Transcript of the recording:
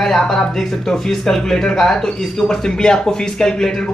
यहाँ पर आप देख सकते हो फीस कैलकुलेटर का है, तो इसके ऊपर सिंपली आपको फीस कैलकुलेटर के